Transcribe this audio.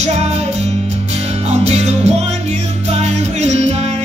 Try. I'll be the one you find when the night.